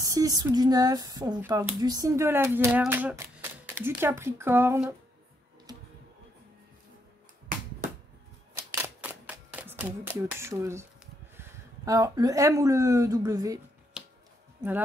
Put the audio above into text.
6 ou du 9, on vous parle du signe de la Vierge, du Capricorne. Est-ce qu'on vous dit autre chose? Alors, le M ou le W. Voilà.